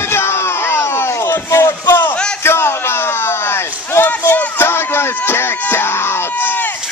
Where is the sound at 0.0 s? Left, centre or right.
Left.